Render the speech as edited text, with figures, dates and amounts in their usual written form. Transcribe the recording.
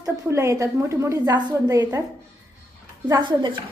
फुलं येतात, मोठे मोठे जास्वंद येतात. जास्वंदाची.